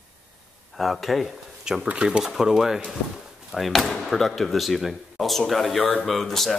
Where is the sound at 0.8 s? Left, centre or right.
Centre.